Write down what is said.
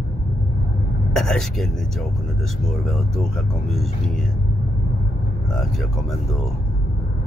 E shkelni gjakun e dëshmorëve dhe toka ka me ju zhbije. A kjo ka me ndodhë.